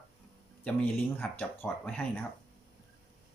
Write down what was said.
จะมีลิงก์หัดจับคอร์ดไว้ให้นะครับ